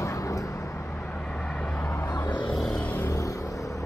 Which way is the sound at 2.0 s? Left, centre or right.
Left.